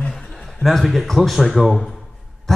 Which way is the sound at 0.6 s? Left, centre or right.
Centre.